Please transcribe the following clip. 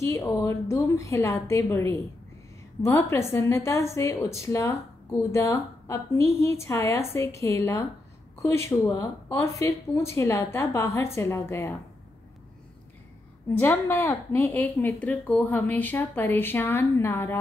की ओर दुम हिलाते बढ़े। वह प्रसन्नता से उछला, कूदा, अपनी ही छाया से खेला, खुश हुआ और फिर पूंछ हिलाता बाहर चला गया। जब मैं अपने एक मित्र को हमेशा परेशान, नाराज़।